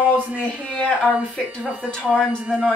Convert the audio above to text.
And their hair are reflective of the times in the